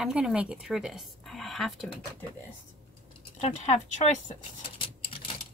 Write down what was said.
I'm going to make it through this. I have to make it through this. I don't have choices.